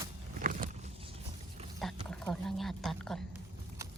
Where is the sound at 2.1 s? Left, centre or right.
Centre.